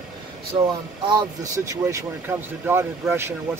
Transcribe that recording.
So of the situation when it comes to dog aggression and what's